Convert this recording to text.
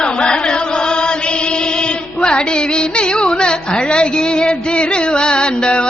மனுமோதி. வடிவினை உணர் அழகிய திருவாண்டவா.